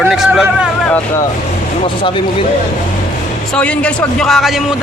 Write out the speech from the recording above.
Next vlog. At ano masasabi mo, Bin? So yun guys, huwag nyo kakalimutan.